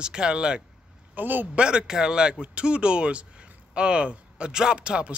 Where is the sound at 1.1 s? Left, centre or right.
Right.